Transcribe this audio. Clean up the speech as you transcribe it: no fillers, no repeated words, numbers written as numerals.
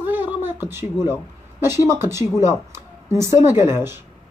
صغيرة ما يقدش يقولها، ماشي ما قدش يقولها، نسى ما قالهاش.